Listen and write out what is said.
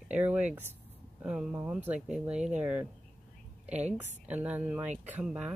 Earwigs, moms, like they lay their eggs and then like come back.